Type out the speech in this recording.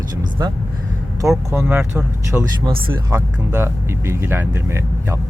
Aracımızda tork konvertör çalışması hakkında bir bilgilendirme yapmak.